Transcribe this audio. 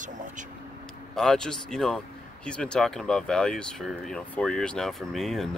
So much? Just, you know, he's been talking about values for, 4 years now for me, and